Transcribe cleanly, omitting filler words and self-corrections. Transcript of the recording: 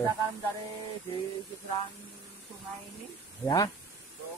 Kita akan mencari di seberang sungai ini. Ya.